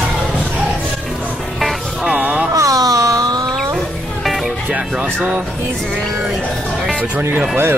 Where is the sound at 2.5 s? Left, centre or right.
Right.